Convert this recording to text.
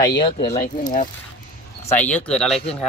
ส่เยอะเกิดอะไรขึ้นครับ ใส่เยอะเกิดอะไรขึ้นครับ